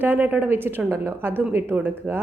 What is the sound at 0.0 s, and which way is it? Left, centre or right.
A woman's voice, right.